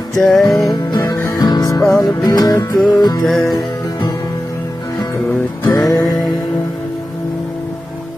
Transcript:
Day. It's bound to be a good day. Good day.